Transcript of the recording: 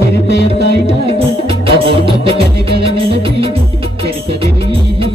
ಚರಿತೆಯ ತಾಯ್ನಾಡು, ಮಹೋನ್ನತ ಕಲೆಗಳ ನೆಲಬೀಡು, ಕೆಡಿಸದಿರು ಈ.